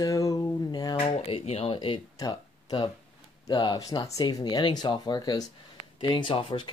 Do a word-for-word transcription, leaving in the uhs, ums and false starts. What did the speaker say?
So now it, you know, it uh, the uh, it's not saving the editing software because the editing software is